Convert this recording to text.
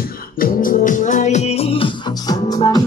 浓浓爱意散满。